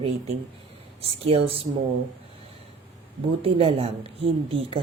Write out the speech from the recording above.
Rating skills mo. Buti na lang, hindi ka